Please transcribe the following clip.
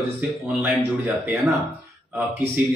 जैसे ऑनलाइन जुड़ जाते हैं ना किसी भी।